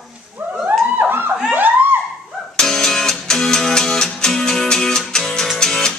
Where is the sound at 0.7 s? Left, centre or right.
Right.